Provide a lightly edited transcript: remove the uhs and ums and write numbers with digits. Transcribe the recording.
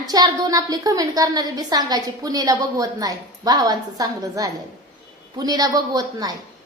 चार दोन आपली कमेंट करणारे बी सांगायचे, पुणेला बघवत नाही भावांचं चांगलं झालेलं, पुणेला बघवत नाही.